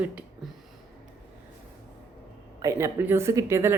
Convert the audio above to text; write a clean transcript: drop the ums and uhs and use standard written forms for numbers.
കിട്ടി. Pineapple juice കിട്ടിയതല്ല.